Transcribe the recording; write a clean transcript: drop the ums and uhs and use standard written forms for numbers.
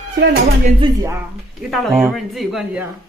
起来拿逛街自己啊，一个大老爷们儿你自己逛街啊？